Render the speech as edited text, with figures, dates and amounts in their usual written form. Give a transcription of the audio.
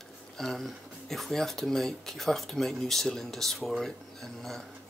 If I have to make new cylinders for it, then